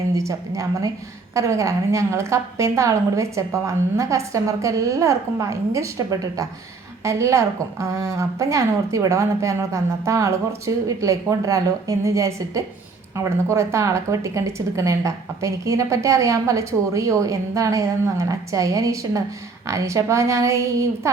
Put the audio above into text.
ചോദിച്ചു. അപ്പം ഞാൻ പറഞ്ഞു കറി വെക്കാൻ. അങ്ങനെ ഞങ്ങൾ കപ്പയും താളും കൂടി വെച്ചപ്പോൾ വന്ന കസ്റ്റമർക്ക് എല്ലാവർക്കും ഭയങ്കര ഇഷ്ടപ്പെട്ടിട്ടാ, എല്ലാവർക്കും. അപ്പം ഞാൻ ഓർത്ത് ഇവിടെ വന്നപ്പോൾ ഞാൻ ഓർത്ത് അന്നത്തെ ആൾ കുറച്ച് വീട്ടിലേക്ക് കൊണ്ടുവരാമല്ലോ എന്ന് വിചാരിച്ചിട്ട് അവിടെ നിന്ന് കുറേ താളൊക്കെ വെട്ടിക്കണ്ടിച്ചെടുക്കണേണ്ട. അപ്പം എനിക്കിതിനെപ്പറ്റി അറിയാൻ പല ചൊറിയോ എന്താണ് ഏതെന്ന്. അങ്ങനെ അച്ചായി അനീഷുണ്ട്. അനീഷപ്പം ഞാൻ ഈ.